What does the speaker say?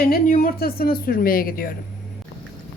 Yumurtasını sürmeye gidiyorum.